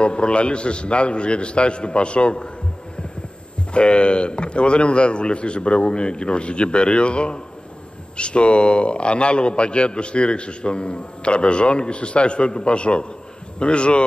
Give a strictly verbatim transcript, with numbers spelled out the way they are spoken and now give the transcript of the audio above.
Ο προλαλής συνάδελφος για τη στάση του ΠΑΣΟΚ, ε, εγώ δεν ήμουν βέβαια βουλευτής στην προηγούμενη κοινοβουλευτική περίοδο, στο ανάλογο πακέτο στήριξης των τραπεζών και στη στάση τότε του ΠΑΣΟΚ. Νομίζω.